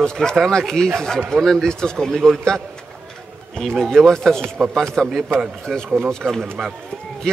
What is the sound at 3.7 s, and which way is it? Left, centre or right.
Speech, centre.